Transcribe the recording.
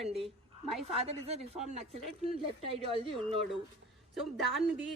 అండి. My father is a reform Naxalite, left ideology ఉన్నోడు. So దానిది.